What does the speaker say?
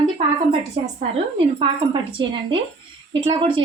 పాకం పట్టి చేస్తారు, నేను పాకం పట్టి చేయనండి, ఇట్లా కూడా.